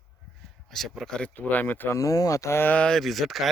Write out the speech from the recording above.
अशा प्रकारे तूर आहे मित्रांनो. आता रिझल्ट काय?